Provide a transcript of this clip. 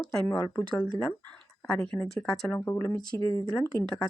তাই আমি অল্প জল দিলাম। আর এখানে যে কাঁচা লঙ্কাগুলো আমি চিড়ে দিয়ে দিলাম, 3টা কাঁচা।